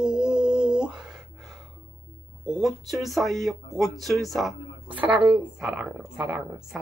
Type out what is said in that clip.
꽃을 사이요, 꽃을 사. 사랑, 사랑, 사랑, 사랑.